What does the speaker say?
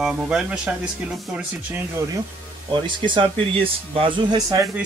Mobile में शायद इसकी लुक थोड़ी सी चेंज हो रही हो। और इसके साथ फिर ये बाजू है साइड पे।